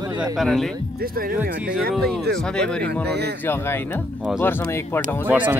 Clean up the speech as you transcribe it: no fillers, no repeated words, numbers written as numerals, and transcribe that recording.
पाराले यो चिजहरू सधैँभरि मनाउने जग्गा होइन, वर्षमा एकपल्ट आउँछ। वर्षमा।